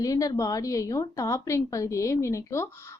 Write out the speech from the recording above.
Cylinder பாடியையும் top ring பகுதியையும் இணைக்கும்.